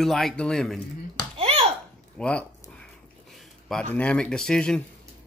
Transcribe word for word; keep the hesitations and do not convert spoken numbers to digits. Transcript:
You like the lemon? Mm-hmm. Ew. Well, by dynamic decision,